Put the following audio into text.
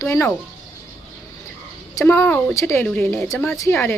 သွင်းတော့ကျမကိုချစ်တဲ့လူတွေနဲ့ကျမချစ်ရတဲ့